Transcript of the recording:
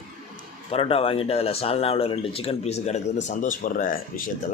பரோட்டா வாங்கிட்டு அதில் சால்னாவில் 2 chicken piece கிடக்குதுன்னு சந்தோஷப்படுற விஷயத்தெல்லாம்.